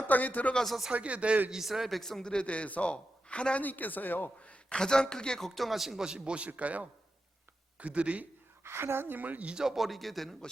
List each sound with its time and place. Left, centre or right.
0.1 s speech: left
0.5 s speech: centre
0.9 s a man's voice: right
1.5 s a man's voice: centre; by 3.6 s left
3.6 s speech: left
4.4 s a sound: left
4.8 s a man's voice: centre
5.5 s speech: centre
6.1 s a man's voice: centre
8.6 s a woman's voice: right
9.4 s a man's voice: right
9.6 s speech: centre